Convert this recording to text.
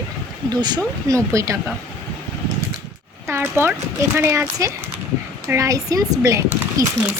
290 টাকা। তারপর এখানে আছে রাইসিন্স ব্ল্যাক কিশমিশ।